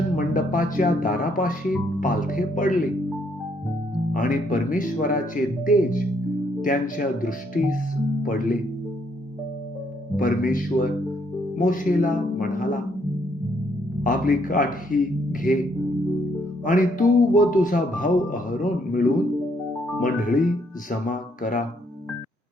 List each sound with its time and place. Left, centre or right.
0.2 s speech: left
4.1 s speech: left
10.2 s speech: left
14.0 s speech: left
16.6 s speech: left